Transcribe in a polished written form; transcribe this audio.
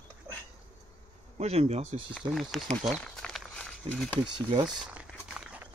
Moi j'aime bien ce système, c'est sympa. Avec du plexiglas.